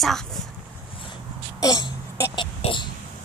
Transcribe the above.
Off.